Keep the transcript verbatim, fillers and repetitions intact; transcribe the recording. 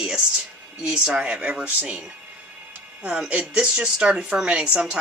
Yeast I have ever seen. Um, it, this just started fermenting sometime.